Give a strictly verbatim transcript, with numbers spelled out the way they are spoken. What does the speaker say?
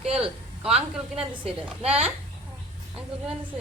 Uncle uncle কিনা দিছে এটা না? আঙ্কেল কিনা দিছে।